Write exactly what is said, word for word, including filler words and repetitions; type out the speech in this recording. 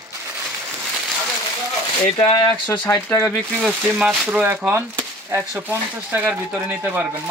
এটা একশো ষাট টাকা বিক্রি করছি, মাত্র এখন একশো পঞ্চাশ টাকার ভিতরে নিতে পারবেন।